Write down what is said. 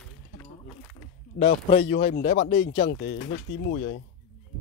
ដើរព្រៃយូរហើយមិនដែលបានដេកអញ្ចឹងទេលើកទី1ហើយ។